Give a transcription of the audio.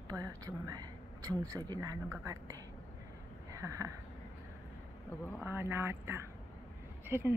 예뻐요. 정말 종소리 나는 것 같아. 하하. 이거 아, 나왔다. 새로.